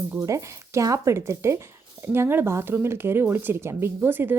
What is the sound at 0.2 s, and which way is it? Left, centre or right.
A woman's voice, right.